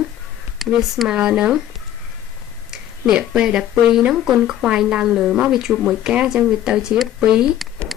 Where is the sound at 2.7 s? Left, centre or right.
Centre.